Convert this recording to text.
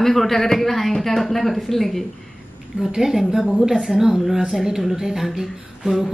আমি সৰু থাকোঁতে কিবা হাঁহি উঠা ঘটনা ঘটিছিল নেকি? ঘটে, তেনেকুৱা বহুত আছে ন, ল'ৰা ছোৱালী তোলোতে তাহাঁতি সৰু।